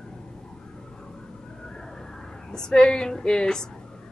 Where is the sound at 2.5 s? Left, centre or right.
Centre.